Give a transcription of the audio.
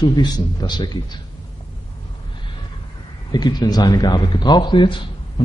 Zu wissen, dass er gibt. Er gibt, wenn seine Gabe gebraucht wird.